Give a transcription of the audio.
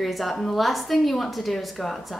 Out, and the last thing you want to do is go outside.